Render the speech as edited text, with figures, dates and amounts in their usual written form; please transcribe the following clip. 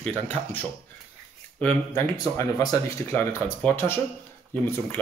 Später einen Kappenshop. Dann gibt es noch eine wasserdichte kleine Transporttasche, hier mit so einem